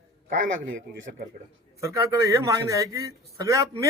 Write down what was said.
काय मागणी आहे तुमची सरकारकडे? सरकारकडे हे मागणी आहे की सगळ्यात मेन.